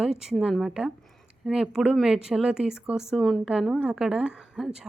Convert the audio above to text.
ఇచ్చిందనమాట. నేను ఎప్పుడూ మేడ్చల్లో తీసుకొస్తూ ఉంటాను. అక్కడ.